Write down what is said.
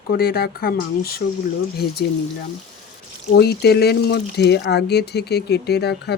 করে রাখা মাংসগুলো ভেজে নিলাম। ওই তেলের মধ্যে আগে থেকে কেটে রাখা।